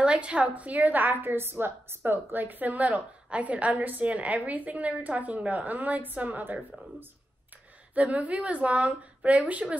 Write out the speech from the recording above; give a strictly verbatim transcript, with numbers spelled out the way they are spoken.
I liked how clear the actors spoke, like Finn Little. I could understand everything they were talking about, unlike some other films. The movie was long, but I wish it was